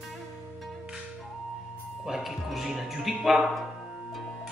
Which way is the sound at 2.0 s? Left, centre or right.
Centre.